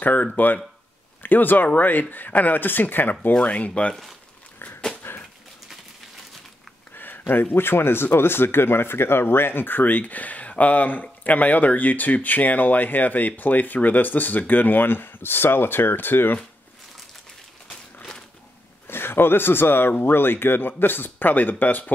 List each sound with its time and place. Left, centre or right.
0.0 s speech: left
3.4 s speech: left
5.0 s dog: left
7.0 s speech: left
18.9 s speech: left